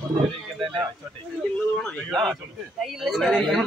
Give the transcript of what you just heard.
കൈയുള്ള.